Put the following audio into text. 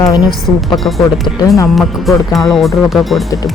അവന് സൂപ്പൊക്കെ കൊടുത്തിട്ട് നമുക്ക് കൊടുക്കാനുള്ള ഓർഡറൊക്കെ കൊടുത്തിട്ട്.